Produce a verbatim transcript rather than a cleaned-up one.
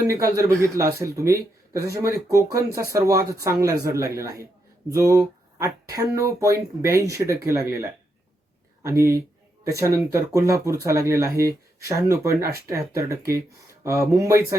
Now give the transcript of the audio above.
निकाल जर बघितला असेल तुम्ही, तर त्याच्यामध्ये कोकणचा सर्वात चांगला रिझल्ट लागलेला आहे, जो अठ्ठ्याण्णव पॉईंट ब्याऐंशी टक्के लागलेला आहे आणि त्याच्यानंतर कोल्हापूरचा लागलेला आहे शहाण्णव पॉईंट अठ्ठ्याहत्तर टक्के, अं, मुंबईचा.